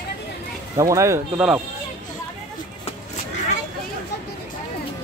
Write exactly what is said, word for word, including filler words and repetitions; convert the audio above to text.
কেমন? একটু দাঁড়াও।